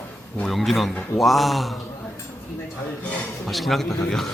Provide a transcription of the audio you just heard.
오, 연기 나는 거. 와, 맛있긴 하겠다, 자기야.